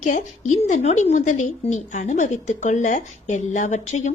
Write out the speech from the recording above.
இந்த நொடி முதலே நீ அனுபவித்துக் கொள்ள எல்லாவற்றையும்.